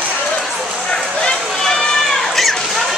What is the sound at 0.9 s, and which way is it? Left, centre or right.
Run, centre.